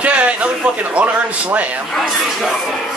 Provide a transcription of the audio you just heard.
Okay, another fucking unearned slam.